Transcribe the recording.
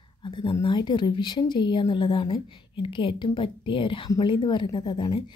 അത് നന്നായിട്ട് റിവിഷൻ ചെയ്യുക എന്നുള്ളതാണ് എനിക്ക് ഏറ്റവും പറ്റിയ ഒരു അമളി എന്ന് പറയുന്നത്. അതാണ്.